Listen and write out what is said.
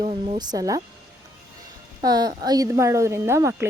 ಒಂದು 3 ಸಲ ಇದು ಮಾಡೋದ್ರಿಂದ ಮಕ್ಕಳಿಗೆ.